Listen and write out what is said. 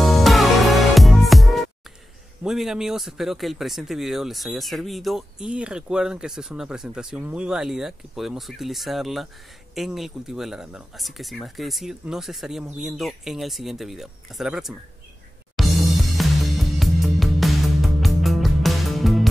Muy bien amigos, espero que el presente video les haya servido y recuerden que esta es una presentación muy válida que podemos utilizarla en el cultivo del arándano. Así que sin más que decir, nos estaríamos viendo en el siguiente video. Hasta la próxima.